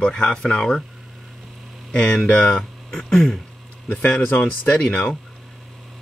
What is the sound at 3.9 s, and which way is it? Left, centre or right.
Speech, left.